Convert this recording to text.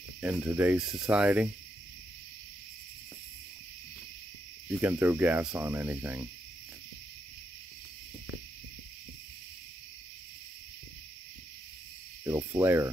In today's society, you can throw gas on anything. It'll flare.